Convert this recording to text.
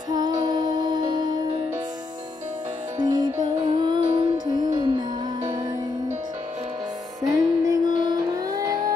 Heart, sleep alone tonight, sending all my